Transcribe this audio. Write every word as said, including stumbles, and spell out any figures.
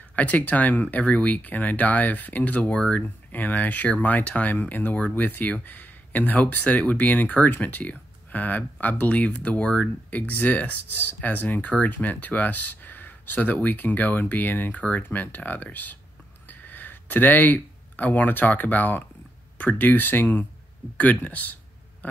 I take time every week and I dive into the Word and I share my time in the Word with you in the hopes that it would be an encouragement to you. Uh, I believe the Word exists as an encouragement to us so that we can go and be an encouragement to others. Today, I want to talk about producing goodness.